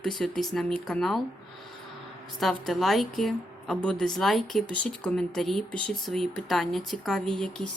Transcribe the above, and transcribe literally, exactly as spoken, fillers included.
Підписуйтесь на мій канал, ставте лайки або дизлайки, пишіть коментарі, пишіть свої питання цікаві якісь.